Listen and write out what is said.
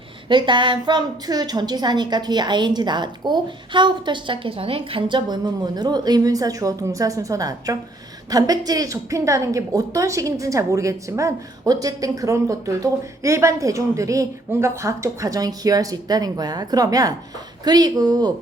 일단 from to 전치사니까 뒤에 ing 나왔고 how부터 시작해서는 간접 의문문으로 의문사, 주어, 동사 순서 나왔죠. 단백질이 접힌다는 게 어떤 식인지는 잘 모르겠지만 어쨌든 그런 것들도 일반 대중들이 뭔가 과학적 과정에 기여할 수 있다는 거야. 그러면 그리고.